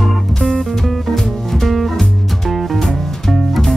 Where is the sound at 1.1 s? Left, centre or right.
Centre.